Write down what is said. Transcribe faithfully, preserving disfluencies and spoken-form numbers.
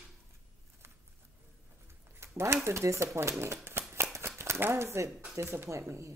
Why is the disappointment? Why is it disappointment here?